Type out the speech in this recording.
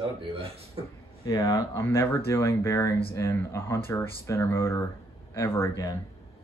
Don't do that. Yeah, I'm never doing bearings in a Hunter spinner motor ever again.